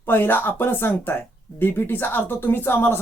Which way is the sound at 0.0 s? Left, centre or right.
Left.